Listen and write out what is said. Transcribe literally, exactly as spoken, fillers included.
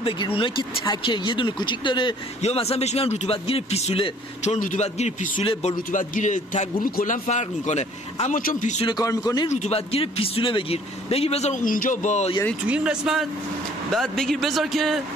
بگیر، اونایی که تکه یه دونه کوچیک داره، یا مثلا بهش می‌گن رطوبتگیر پیسوله، چون رطوبتگیر پیسوله با رطوبتگیر تک‌گلو کلا فرق می‌کنه، اما چون پیسوله کار می‌کنه رطوبتگیر پیسوله بگیر، بگیر بذار اونجا با، یعنی تو این قسمت، بعد بگیر بذار که.